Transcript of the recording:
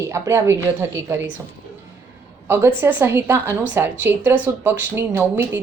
આપણે આ વિડીયો થકી કરીશું. અગસ્ત્ય સંહિતા અનુસાર ચૈત્ર સુદ પક્ષની નવમી.